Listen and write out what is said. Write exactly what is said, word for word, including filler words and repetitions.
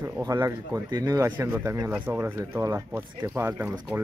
Ojalá que continúe haciendo también las obras de todas las postes que faltan, los colegios.